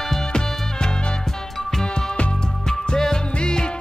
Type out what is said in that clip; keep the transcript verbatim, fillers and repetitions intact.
Tell me.